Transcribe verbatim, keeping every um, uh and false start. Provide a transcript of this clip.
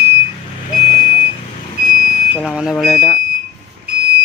চলো, আমাদের বলে এটা।